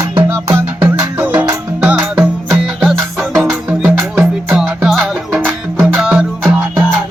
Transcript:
పంతుళ్ళు ఉన్నారు, మేధస్సును నూరిపోసి పాఠాలు నేర్పుతారు.